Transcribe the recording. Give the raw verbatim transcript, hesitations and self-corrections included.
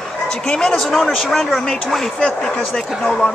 She came in as an owner surrender on May twenty-fifth because they could no longer